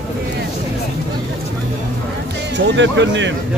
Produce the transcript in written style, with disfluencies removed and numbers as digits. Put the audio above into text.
조 대표님.